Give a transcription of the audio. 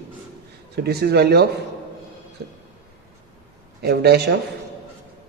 So this is value of f dash of.